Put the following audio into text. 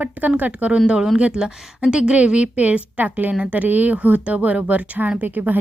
पटकन कट करून दळून घेतलं आणि ती ग्रेव्ही पेस्ट टाकले ना तरी होतं बरोबर छानपैकी भाजी.